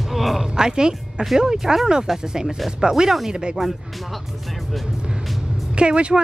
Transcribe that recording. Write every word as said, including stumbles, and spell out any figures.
I think, I feel like, I don't know if that's the same as this, but we don't need a big one. Not the same thing. Okay, which one?